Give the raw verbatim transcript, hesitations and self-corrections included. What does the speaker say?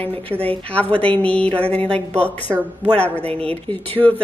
Make sure they have what they need, whether they need like books or whatever they need. You do two of